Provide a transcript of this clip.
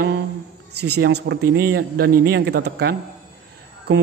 Sisi yang seperti ini dan ini yang kita tekan.